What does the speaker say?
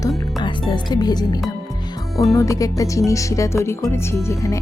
আস্তে আস্তে ভেজে নিলাম। অন্যদিকে একটা চিনির শিরা তৈরি করেছি, যেখানে